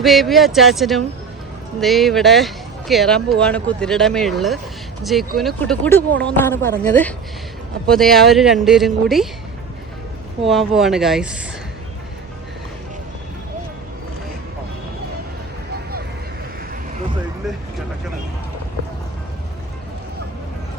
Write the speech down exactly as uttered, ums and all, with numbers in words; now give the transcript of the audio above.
Baby അച്ചാച്ചനും ദേ ഇവിടെ കയറാൻ പോവാണ് കുതിരയുടെ മേളിൽ. ജേക്കുവിന് കുടുകുട് പോകണമെന്നാണ് പറഞ്ഞത്. അപ്പോൾ ദേ ആ ഒരു രണ്ടുപേരും കൂടി പോവാൻ പോവാണ് ഗായ്സ്. സൈഡില് കിടക്കണം.